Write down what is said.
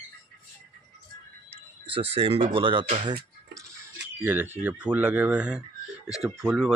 इसे सेम भी बोला जाता है। ये देखिए, ये फूल लगे हुए हैं, इसके फूल भी।